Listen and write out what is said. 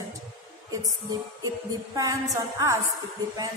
It depends on us. It depends.